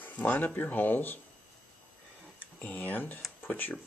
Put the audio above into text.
Line up your holes and put your